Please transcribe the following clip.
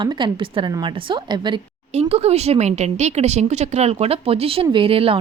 కనిపిస్తారనమాట. So ఎవరికి ఇంకొక విషయం ఏంటంటే ఇక్కడ శంకు చక్రాలు కూడా పొజిషన్ వేరేలా.